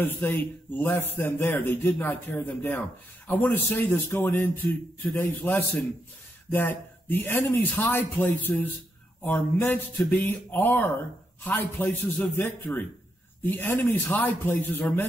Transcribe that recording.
They left them there. They did not tear them down. I want to say this going into today's lesson, that the enemy's high places are meant to be our high places of victory. The enemy's high places are meant